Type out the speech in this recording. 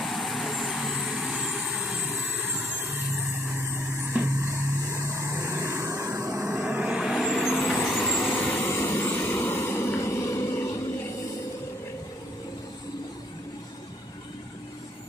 (no speech)